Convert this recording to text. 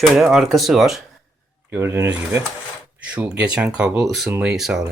Şöyle arkası var. Gördüğünüz gibi. Şu geçen kablo ısınmayı sağlıyor.